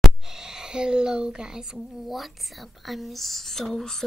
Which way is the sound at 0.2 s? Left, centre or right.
Centre.